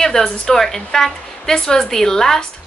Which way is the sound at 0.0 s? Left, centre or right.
Centre.